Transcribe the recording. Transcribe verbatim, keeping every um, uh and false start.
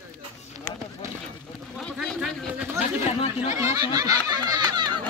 माथि माथि माथि।